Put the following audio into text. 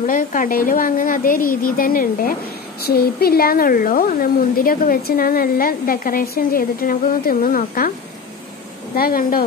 നമ്മൾ കടയിൽ വാങ്ങുന്ന അതേ രീതിയിൽ തന്നെ ഉണ്ട്. ഷേപ്പ് ഇല്ലാന്നുള്ളൂ. മുന്തിരിയൊക്കെ വെച്ച് ഞാൻ നല്ല ഡെക്കറേഷൻ ചെയ്തിട്ട് നമുക്കൊന്ന് തിന്ന് നോക്കാം. ഇതാ കണ്ടോ.